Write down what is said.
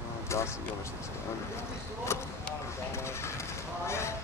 Darcy Robertson's done.